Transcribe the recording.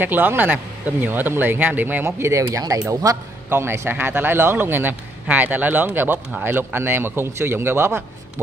Khác lớn nè nè, tôm nhựa tôm liền ha, điện em móc dây đeo vẫn đầy đủ hết. Con này xài hai tay lái lớn luôn nha anh em, hai tay lái lớn ra bóp hệ luôn. Anh em mà không sử dụng ga bóp á.